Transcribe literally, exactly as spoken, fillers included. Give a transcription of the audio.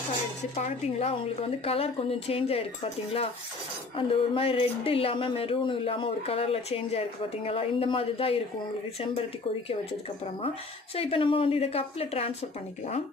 ஆயிடுச்சு பார்த்தீங்களா? உங்களுக்கு வந்து கலர் கொஞ்சம் சேஞ்ச் ஆகிருக்கு பார்த்தீங்களா? அந்த ஒரு மாதிரி ரெட் இல்லாமல் மெரூன் இல்லாமல் ஒரு கலரில் சேஞ்ச் ஆகிருக்கு பார்த்தீங்களா? இந்த மாதிரி தான் இருக்கும் உங்களுக்கு செம்பருத்தி கொதிக்க வச்சதுக்கப்புறமா. ஸோ இப்போ நம்ம வந்து இதை கப்பில் ட்ரான்ஸ்ஃபர் பண்ணிக்கலாம்.